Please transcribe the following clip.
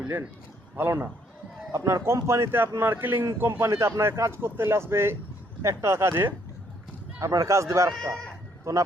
বুঝলেন, ভালো না। আপনার কোম্পানিতে, আপনার কিলিং কোম্পানিতে আপনার কাজ করতে আসবে একটা কাজে, আপনার কাজ দেবে আরেকটা। তো না।